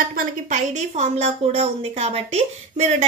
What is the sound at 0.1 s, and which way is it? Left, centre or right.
A woman's voice, right.